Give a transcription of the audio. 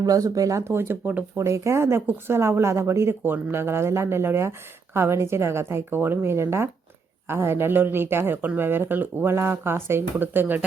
Blouse இப்போ எல்லாம் துவைச்சி போட்டு போடக்க அந்த குக்ஸ் எல்லாம் அவ்வளோ அதபடி இருக்கணும். நாங்கள் அதெல்லாம் நல்லபடியாக கவனித்து நாங்கள் தைக்கணும். ஏனெண்டா நல்ல ஒரு நீட்டாக இருக்கணும். அவர்கள் இவ்வளோ காசையும் கொடுத்து எங்கள்கிட்ட.